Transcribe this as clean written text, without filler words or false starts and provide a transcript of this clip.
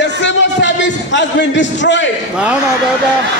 The civil service has been destroyed. Mahama bɛba.